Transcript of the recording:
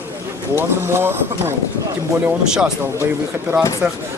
Он мог, ну, тем более он участвовал в боевых операциях.